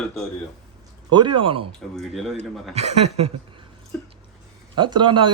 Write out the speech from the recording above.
1 kilo വേണോ? വീഡിയോയിൽ ഒരിക്കലും പറയാം. എത്ര വേണ്ട?